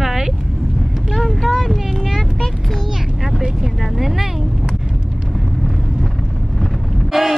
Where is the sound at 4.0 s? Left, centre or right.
Centre.